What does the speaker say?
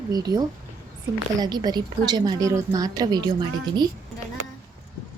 Video ಸಿಂಪಲಾಗಿ ಬರೀ ಪೂಜೆ ಮಾಡಿರೋದು ಮಾತ್ರ ವಿಡಿಯೋ ಮಾಡಿದ್ದೀನಿ.